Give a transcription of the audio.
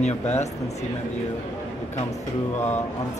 Your best and see maybe you come through on.